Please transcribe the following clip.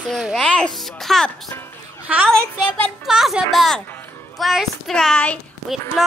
Rare cups. How is even possible? First try with no.